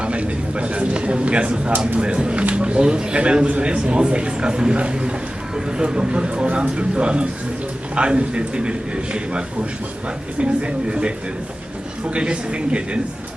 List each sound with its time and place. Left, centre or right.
0.0 s a man's voice: right
10.4 s a man's voice: right
12.1 s a man's voice: right